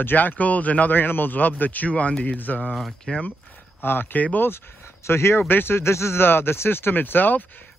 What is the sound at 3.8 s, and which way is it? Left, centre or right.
Speech, left.